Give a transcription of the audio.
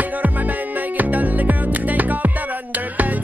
Take over my band, I get all the girls to take off their underpants.